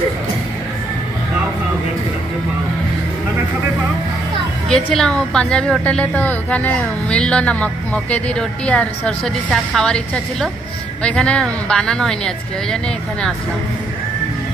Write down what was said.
গেছিলাম ও পাঞ্জাবি হোটেলে, তো ওখানে মিললো না। মকেদি রুটি আর সরস্বতী শাক খাওয়ার ইচ্ছা ছিল, ওইখানে বানানো হয়নি আজকে, ওই জন্য এখানে আসলাম।